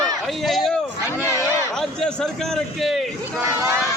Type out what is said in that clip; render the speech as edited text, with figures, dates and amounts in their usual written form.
ಅಯ್ಯಯ್ಯೋ, ರಾಜ್ಯ ಸರ್ಕಾರಕ್ಕೆ.